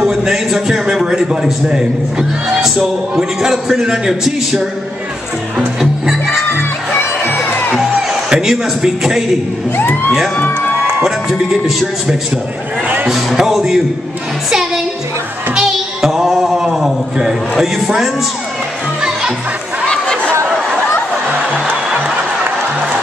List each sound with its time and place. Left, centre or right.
0.0 s a man's voice: centre
8.3 s speech: centre
9.8 s speech: left
11.0 s speech: centre
13.1 s music: centre
15.5 s child singing: centre
16.7 s a man's voice: centre
19.9 s chatter: centre
21.9 s applause: right